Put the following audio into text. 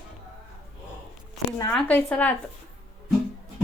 ಈಗ 4-5 ಸಲ ಆಯ್ತು.